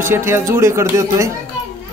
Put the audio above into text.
शेठ या जोडीकडे देतोय.